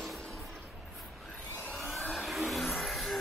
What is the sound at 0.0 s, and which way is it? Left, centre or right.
Music, centre.